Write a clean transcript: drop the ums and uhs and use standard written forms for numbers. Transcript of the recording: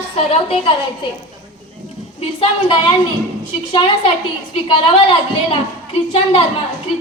सराव ते करायचे. बिरसा मुंडा यांनी शिक्षणासाठी स्वीकारावा लागलेला ख्रिश्चन धर्म.